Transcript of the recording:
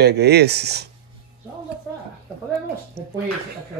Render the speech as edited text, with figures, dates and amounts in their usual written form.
Pega esses? Não, dá pra levar. Você põe esse.